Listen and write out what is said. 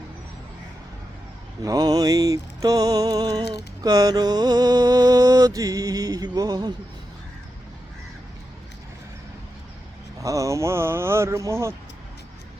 নয়তো কারো জীবন আমার মত।